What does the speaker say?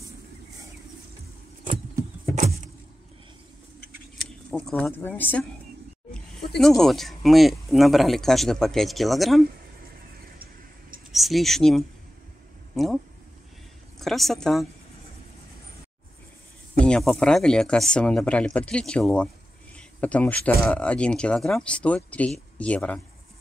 Укладываемся. Ну вот, мы набрали каждый по 5 килограмм с лишним. Ну, красота. Меня поправили, оказывается, мы набрали по 3 кило, потому что 1 килограмм стоит 3 евро.